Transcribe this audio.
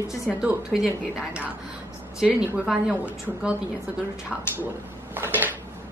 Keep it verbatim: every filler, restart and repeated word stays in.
之前都有推荐给大家。其实你会发现我唇膏的颜色都是差不多的。